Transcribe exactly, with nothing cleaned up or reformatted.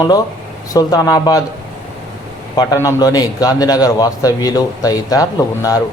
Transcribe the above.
సుల్తానాబాద్ పట్టణంలోని గాంధీనగర్ వాస్తవ్యులు తదితరులు ఉన్నారు.